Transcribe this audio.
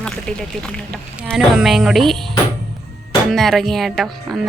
മാങ്ങപ്പെട്ടിയിലെത്തിയിട്ടുണ്ട് കേട്ടോ. ഞാനും അമ്മയും കൂടി വന്നിറങ്ങി കേട്ടോ.